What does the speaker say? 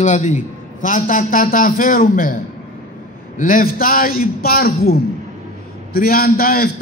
Δηλαδή, θα τα καταφέρουμε. Λεφτά υπάρχουν. 37.